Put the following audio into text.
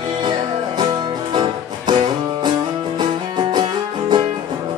(no speech)